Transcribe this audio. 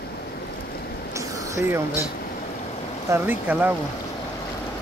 Sí, hombre. Está rica el agua.